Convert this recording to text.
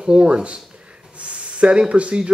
Horns. Setting procedure.